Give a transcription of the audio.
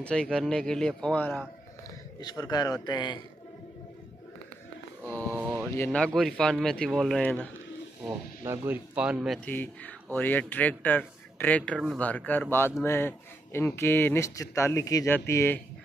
सिंचाई करने के लिए फव्वारा इस प्रकार होते हैं। और ये नागौरी पान मेथी बोल रहे हैं ना, वो नागौरी पान मेथी। और ये ट्रैक्टर में भरकर बाद में इनकी निश्चित ताली की जाती है।